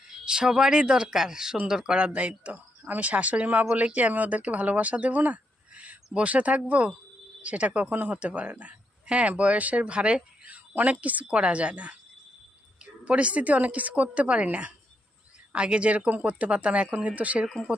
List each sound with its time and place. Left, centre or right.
0.3 s speech: centre
2.0 s speech: right